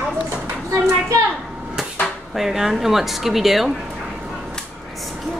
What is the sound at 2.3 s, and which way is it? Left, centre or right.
Speech, centre.